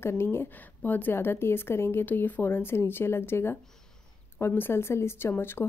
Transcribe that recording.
करनी है, बहुत ज़्यादा तेज़ करेंगे तो ये फ़ौरन से नीचे लग जाएगा। और मुसलसल इस चम्मच को।